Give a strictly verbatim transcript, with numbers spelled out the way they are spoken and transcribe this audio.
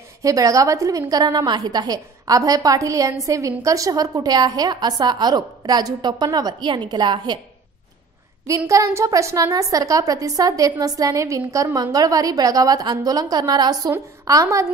हे बेळगावातील विणकरांना माहीत आहे. अभय पाटील यांचे विणकर शहर कुठे आहे असा आरोप राजू टोपन्नावर यांनी केला आहे. विणकरांच्या प्रश्नांना सरकार प्रतिसाद देत नसल्याने विणकर मंगळवारी बेळगावात आंदोलन करणार असून आम आदमी.